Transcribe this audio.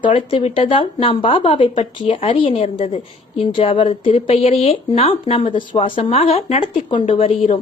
தொலைத்து விட்டதால் நாம் பாபாவை பற்றிய அறிய நேர்ந்தது. இன்று அவரது திருப்பெயரையே நாம் நமது சுவாசமாக நடத்தி கொண்டு வருகிறோம்.